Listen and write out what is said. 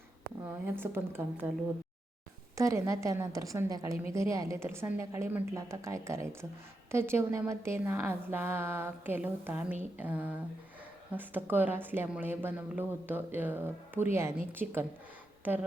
ह्यांचं पण काम चालू होतं. तर आहे ना, त्यानंतर संध्याकाळी मी घरी आले. तर संध्याकाळी म्हटलं आता काय करायचं, तर जेवणामध्ये ना आजला केलं होतं आम्ही मस्त कर असल्यामुळे बनवलं होतं पुरी आणि चिकन. तर.